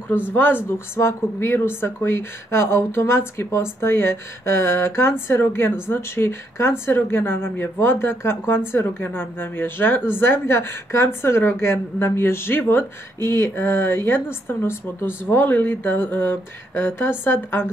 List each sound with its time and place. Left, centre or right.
0.3 s speech: left